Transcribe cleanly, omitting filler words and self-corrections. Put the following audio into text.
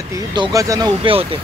ती दोघं जण उभे होते.